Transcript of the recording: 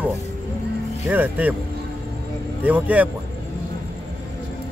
Kere tebo. Tebo ke pua.